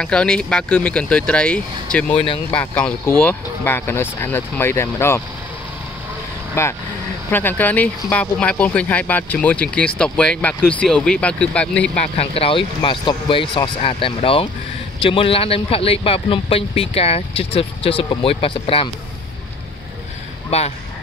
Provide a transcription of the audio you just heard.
ខាងក្រោយនេះបាទគឺមានកន្ទុយត្រីជាមួយនឹងបាទកង់សកួរបាទក៏នៅស្អាតនៅថ្មីតែម្ដងបាទផ្នែកខាងក្រោយនេះបាទពុកម៉ែបងឃើញហើយបាទជាមួយចង្គៀង stop វែងបាទគឺ COV បាទគឺបែបនេះបាទខាងក្រោយបាទ stop វែងសស្អាតតែម្ដងជាមួយឡានដែលផ្លាកលេខបាទភ្នំពេញ 2K 7685បាទ។